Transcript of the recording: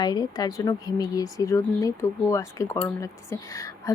বাইরে, তার জন্য ঘেমে গিয়েছি। রোদ নেই, তবুও আজকে গরম লাগতেছে।